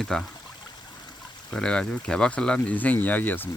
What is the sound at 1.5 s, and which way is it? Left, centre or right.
Speech, centre.